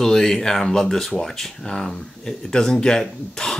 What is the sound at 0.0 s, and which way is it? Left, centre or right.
Speech, centre.